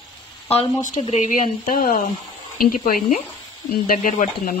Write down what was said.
Almost gravy అంతా ఇంకిపోయింది, దగ్గర పడుతుంది.